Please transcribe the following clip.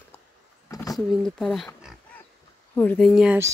Estoy subiendo para ordeñar.